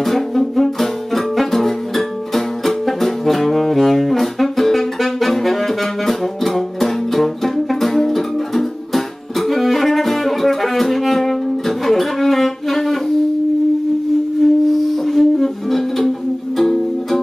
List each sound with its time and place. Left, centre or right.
0.0 s music: centre
14.4 s music: centre